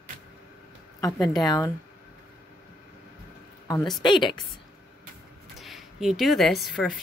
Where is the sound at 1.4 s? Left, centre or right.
Centre.